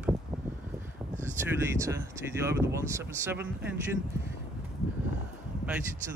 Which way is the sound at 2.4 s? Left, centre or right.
Centre.